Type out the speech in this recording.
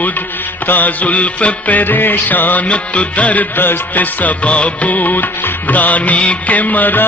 تا زلف پریشان تو در دست صبا بود، دانی که مرا۔